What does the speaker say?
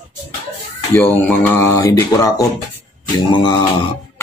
Yung mga hindi kurakot, yung mga